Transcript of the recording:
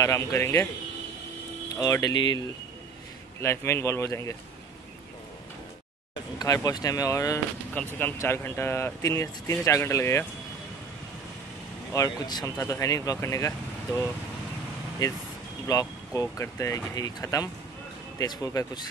आराम करेंगे और डेली लाइफ में इन्वॉल्व हो जाएंगे। घर पहुंचने में और कम से कम 4 घंटा, 3 से 4 घंटा लगेगा। और कुछ क्षमता तो है नहीं ब्लॉग करने का, तो इस ब्लॉग को करते हैं यही ख़त्म। तेजपुर का कुछ।